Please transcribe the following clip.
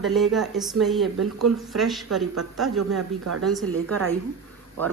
डलेगा इसमें ये बिल्कुल फ्रेश करी पत्ता जो मैं अभी गार्डन से लेकर आई हूँ। और।